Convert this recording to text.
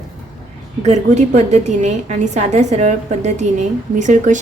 घरगुती पद्धतीने आणि साध्या सरळ पद्धतीने मिसळ कशी.